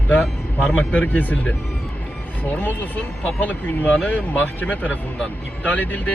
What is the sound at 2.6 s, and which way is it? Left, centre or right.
Speech, left.